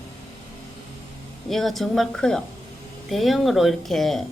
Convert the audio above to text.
얘가 정말 커요. 대형으로 이렇게.